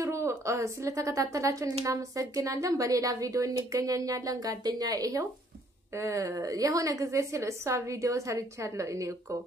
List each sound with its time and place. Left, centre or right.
0.0 s a woman's voice: right